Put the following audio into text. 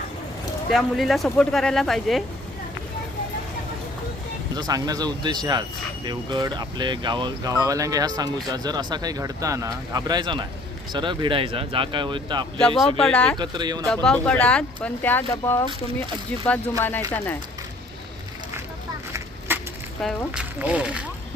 त्या मुलीला सपोर्ट करायला पाहिजे. माझा सांगण्याचा उद्देश ह्याच, देवगड आपले गावावाल्यांका ह्याच सांगूचा, जर असा काही घडता ना घाबरायचा नाही, सरळ भिडायचा, जा काय होईल तर आपले सगळे दबाव पडात एकत्र येऊन आपण बघू. दबाव पडात, पण त्या दबावाक तुम्ही अजिबात जुमानायचा नाही. काय हो? हो.